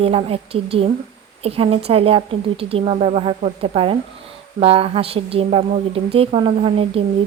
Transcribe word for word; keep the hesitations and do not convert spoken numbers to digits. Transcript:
দিলাম একটি ডিম। এখানে চাইলে আপনি দুইটি ডিমও ব্যবহার করতে পারেন, বা হাঁসের ডিম বা মুরগির ডিম, যে কোনো ধরনের ডিম।